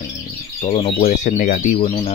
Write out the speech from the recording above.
Todo no puede ser negativo en una